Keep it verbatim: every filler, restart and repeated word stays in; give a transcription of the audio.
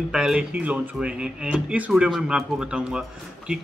पहले ही लॉन्च हुए हैं। एंड इस वीडियो में मैं आपको बताऊंगा कि।